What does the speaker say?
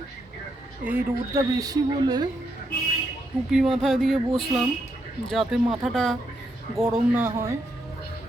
এই রোদটা বেশি বলে টুপি মাথায় দিয়ে বসলাম, যাতে মাথাটা গরম না হয়।